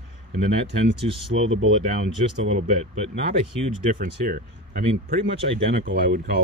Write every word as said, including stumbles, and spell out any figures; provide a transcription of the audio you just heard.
And then that tends to slow the bullet down just a little bit, but not a huge difference here. I mean, pretty much identical, I would call.